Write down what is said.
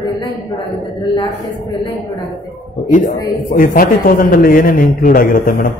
ಎಲ್ಲ ಇನ್ಕ್ಲೂಡ್ ಆಗುತ್ತೆ. ಅದರಲ್ಲಿ ಲ್ಯಾಬ್ ಟೆಸ್ಟ್ ಎಲ್ಲ ಇನ್ಕ್ಲೂಡ್ ಆಗುತ್ತೆ. ಇದು ಈ 40,000 ಅಲ್ಲಿ ಏನೇನು ಇನ್ಕ್ಲೂಡ್ ಆಗಿರುತ್ತೆ ಮೇಡಮ್?